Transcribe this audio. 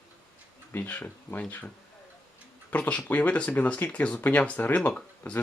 Більше, менше. Просто щоб уявити собі, наскільки зупинявся ринок.